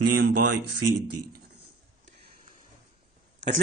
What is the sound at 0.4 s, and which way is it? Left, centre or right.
Speech, right.